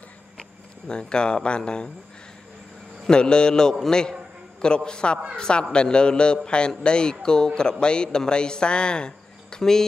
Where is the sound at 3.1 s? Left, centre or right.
Centre.